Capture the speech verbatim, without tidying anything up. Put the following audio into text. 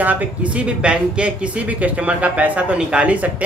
यहाँ पे किसी भी बैंक के किसी भी कस्टमर का पैसा तो निकाल ही सकते हैं।